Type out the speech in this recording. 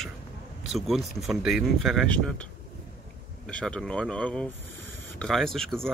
Zugunsten von denen verrechnet. Ich hatte 9,30 Euro gesagt.